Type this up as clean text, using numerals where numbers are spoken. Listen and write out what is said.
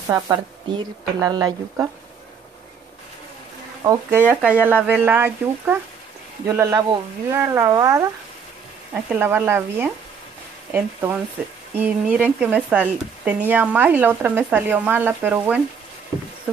A partir, pelar la yuca. Ok, acá ya lavé la yuca. Yo la lavo bien lavada. Hay que lavarla bien. Entonces, y miren que tenía más y la otra me salió mala, pero bueno.